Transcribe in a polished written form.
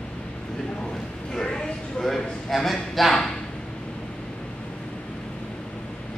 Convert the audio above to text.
Good boy. Good. Good. Emmett, down.